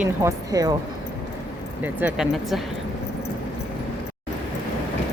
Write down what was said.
In Hostel เดี๋ยวเจอกันนะจ๊ะ